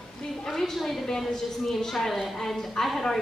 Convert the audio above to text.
Originally, the band was just me and Charlotte, and I had already